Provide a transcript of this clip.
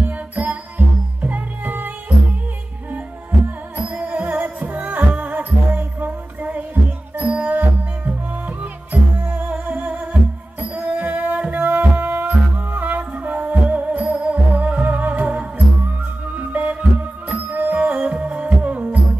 ยวใจ อะไร เธอ ชาติใดของใจที่ตามไปพบเจอ เธอน้องเธอ ฉันเป็นของเธอผู้